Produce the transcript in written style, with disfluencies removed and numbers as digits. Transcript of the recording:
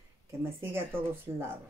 Que me sigue a todos lados.